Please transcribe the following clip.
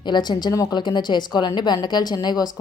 ఇలా చిన్న చిన్న ముక్కల కింద చేసుకోవాలండి. బెండకాయలు చిన్నవి.